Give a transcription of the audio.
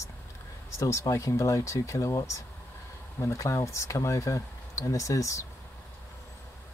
Still spiking below 2 kilowatts when the clouds come over, and this is.